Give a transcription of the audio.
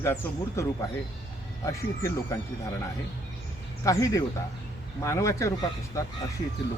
मूर्त रूप आहे अशी येथील लोकांची धारणा आहे. काही देवता मानवाच्या रूपात असतात अशी येथील.